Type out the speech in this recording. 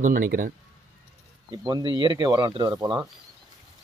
நினைக்கிறேன். இப்போ வந்து இயற்கை உரம் எடுத்துகிட்டு வர போகலாம்.